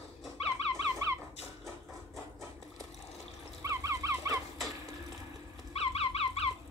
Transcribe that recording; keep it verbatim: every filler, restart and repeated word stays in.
(no speech)